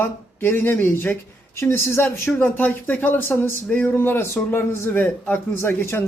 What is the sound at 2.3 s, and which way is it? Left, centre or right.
A man's voice, left.